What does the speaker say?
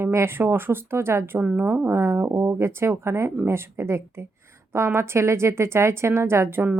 মেসো অসুস্থ, যার জন্য ও গেছে ওখানে মেসোকে দেখতে। তো আমার ছেলে যেতে চাইছে না, যার জন্য।